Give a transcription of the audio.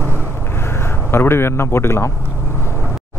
மறுபடியும் வேணும்னா போட்டுக்கலாம்.